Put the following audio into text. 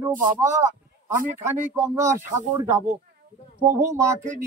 বাবা আমি খানি গঙ্গা সাগর যাব, প্রভু মাকে।